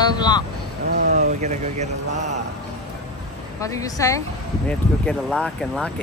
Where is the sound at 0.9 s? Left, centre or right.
Right.